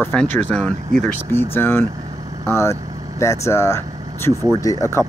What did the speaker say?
Fentrazone, either speed zone, that's 2,4-D, a cup